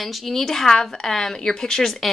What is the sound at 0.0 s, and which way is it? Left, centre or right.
Speech, centre.